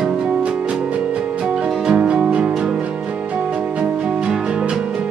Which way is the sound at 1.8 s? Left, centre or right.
Right.